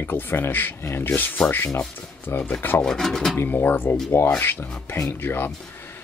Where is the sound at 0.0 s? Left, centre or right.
Left.